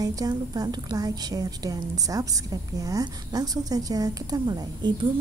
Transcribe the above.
Jangan lupa untuk like, share, dan subscribe ya. Langsung saja kita mulai. Ibu.